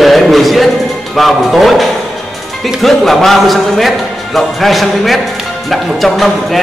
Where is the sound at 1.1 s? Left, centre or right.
Centre.